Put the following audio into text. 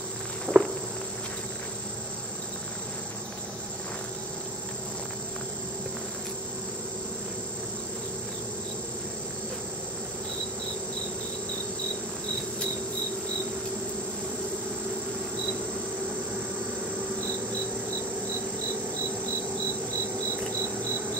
(no speech)